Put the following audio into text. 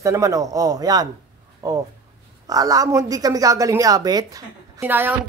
Na naman, oh. Oh, yan. Oh. Alam mo, hindi kami gagaling ni Abet. Sinayang.